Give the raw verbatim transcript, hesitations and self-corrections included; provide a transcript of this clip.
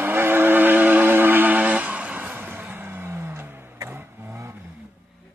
(no speech)